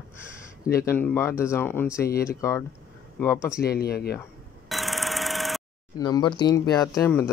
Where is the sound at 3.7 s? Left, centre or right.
Left.